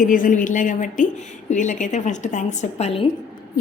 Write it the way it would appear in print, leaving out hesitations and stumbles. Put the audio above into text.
Reason వీళ్ళే కాబట్టి వీళ్ళకైతే ఫస్ట్ thanks చెప్పాలి.